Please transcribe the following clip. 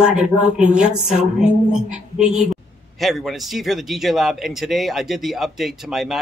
Hey everyone, it's Steve here, the DJ Lab, and today I did the update to my